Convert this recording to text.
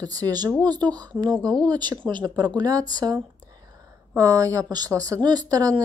Тут свежий воздух, много улочек, можно прогуляться. Я пошла с одной стороны.